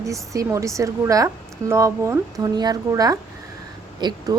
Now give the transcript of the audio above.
দিচ্ছি মরিচের গুঁড়া, লবণ, ধনিয়ার গুঁড়া, একটু।